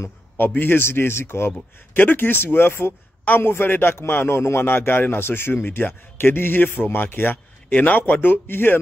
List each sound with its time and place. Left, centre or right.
0.5 s a man's voice: left
2.0 s a man's voice: left